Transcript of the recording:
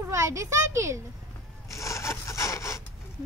Ride a cycle.